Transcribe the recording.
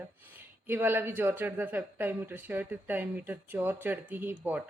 ایہہ والا وی جارجٹ دا fabric, 2.5 metre shirt, 2.5 metre georgette دی ہی باٹم۔